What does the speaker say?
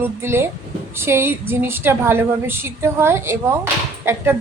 দিলে সেই জিনিসটা ভালোভাবে সিদ্ধ হয় এবং একটা।